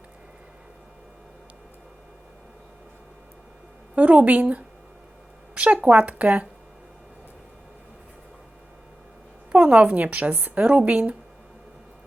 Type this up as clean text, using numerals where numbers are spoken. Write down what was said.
Rubin, przekładkę, ponownie przez rubin.